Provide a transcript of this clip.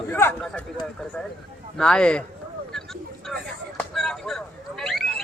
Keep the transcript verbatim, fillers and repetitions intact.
नाही.